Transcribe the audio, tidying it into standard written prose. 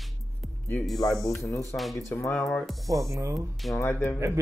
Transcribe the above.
You like Boosie new song, Get Your Mind Right? Fuck no. You don't like that? That